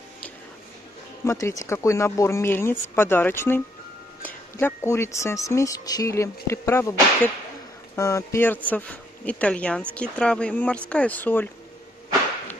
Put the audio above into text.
Смотрите, какой набор мельниц подарочный для курицы, смесь чили, приправа, букет перцев, итальянские травы, морская соль.